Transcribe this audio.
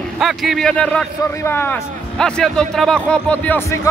Aquí viene Raxo Rivas haciendo un trabajo apoteósico.